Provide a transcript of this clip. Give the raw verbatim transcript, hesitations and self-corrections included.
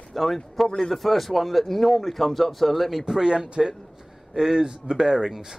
I mean, probably the first one that normally comes up, so let me preempt it, is the bearings.